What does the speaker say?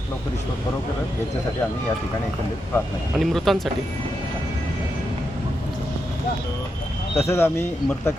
लवकर ईश्वर बरोबर याच्यासाठी आम्ही या ठिकाणी एकंदरीत प्रार्थना केली. आणि मृतांसाठी? तसेच आम्ही मृतक.